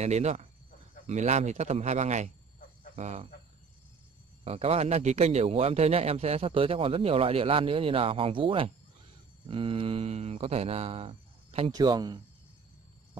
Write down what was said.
Đến rồi. Miền Nam thì chắc tầm 2-3 ngày. Các bác ấn đăng ký kênh để ủng hộ em thêm nhé. Em sẽ sắp tới sẽ còn rất nhiều loại địa lan nữa như là Hoàng Vũ này, có thể là Thanh Trường.